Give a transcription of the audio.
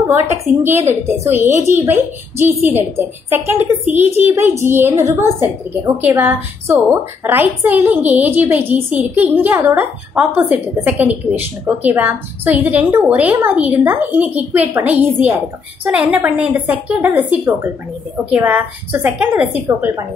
Vertex இங்கேருந்து எடுத்தேன். So AG by GC எடுத்தேன். செகண்டுக்கு சிஜி பை ஜிஏன்னு ரிவர்ஸ் எடுத்திருக்கேன். ஓகேவா? ஸோ ரைட் சைடில் இங்கே AG by GC இருக்குது, இங்கே அதோட ஆப்போசிட் இருக்குது செகண்ட் இக்குவேஷனுக்கு. ஓகேவா? ஸோ இது ரெண்டும் ஒரே மாதிரி இருந்தால் இன்னைக்கு இக்குவேட் பண்ண ஈஸியாக இருக்கும். ஸோ நான் என்ன பண்ணேன், இந்த செகண்டை ரெசிப்ரோக்கல் பண்ணிட்டேன். ஓகேவா? ஸோ செகண்டை ரெசிப்ரோக்கல் பண்ணி.